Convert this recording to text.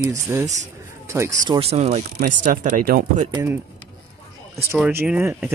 Use this to like store some of like my stuff that I don't put in a storage unit. Like